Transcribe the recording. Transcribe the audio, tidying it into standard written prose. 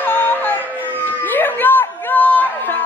You got God!